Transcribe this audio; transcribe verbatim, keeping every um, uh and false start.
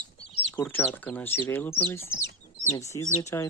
Курчатка наші вилупились. Не всі, звичайно.